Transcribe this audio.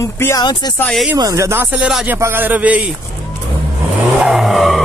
Pia, antes de você sair aí, mano, já dá uma aceleradinha pra galera ver aí.